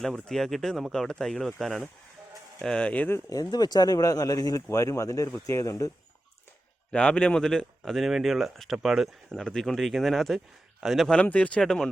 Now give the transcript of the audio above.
എല്ലാം വൃത്തിയാക്കിയിട്ട് നമുക്ക് അവിടെ തൈകൾ വെക്കാനാണ്. എന്ത് വെച്ചാലും ഇവിടെ നല്ല രീതിയിൽ വരും. അതിന്റെ ഒരു പ്രത്യേകതയുണ്ട്. രാവിലെ മുതൽ അതിനു വേണ്ടിയുള്ള കഷ്ടപ്പാട് നടത്തിക്കൊണ്ടിരിക്കുന്നതിനകത്ത് അതിന്റെ ഫലം തീർച്ചയായിട്ടും.